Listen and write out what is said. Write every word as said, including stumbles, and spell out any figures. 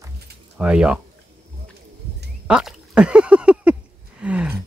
Aí, ó. Ah!